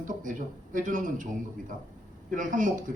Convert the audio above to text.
또 빼죠. 빼주는 건 좋은 겁니다. 이런 항목들이.